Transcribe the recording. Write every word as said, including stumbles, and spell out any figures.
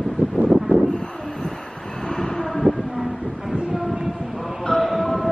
各駅停車池袋行きがはち両編成で。